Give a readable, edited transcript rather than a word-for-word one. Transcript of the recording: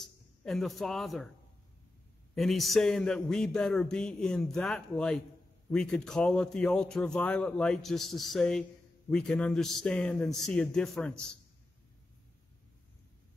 And the Father. And he's saying that we better be in that light. We could call it the ultraviolet light just to say we can understand and see a difference.